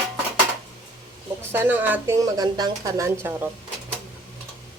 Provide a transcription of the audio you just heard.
Buksan ang ating magandang kalan, charot.